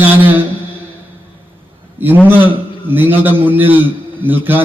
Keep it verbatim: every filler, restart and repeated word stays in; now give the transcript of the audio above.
ഞാൻ ഇന്ന് നിങ്ങളുടെ മുന്നിൽ നിൽക്കാൻ.